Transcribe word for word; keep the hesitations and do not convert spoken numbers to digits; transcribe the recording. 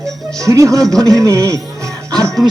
সিঁড়ি হলো ধনীর মেয়ে, আর তুমি।